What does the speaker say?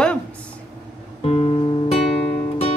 Vamos!